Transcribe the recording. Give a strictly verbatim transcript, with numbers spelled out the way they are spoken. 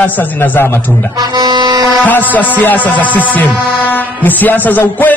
Siasa zinazaa matunda, haswa siasa za C C M ni siasa za ukweli.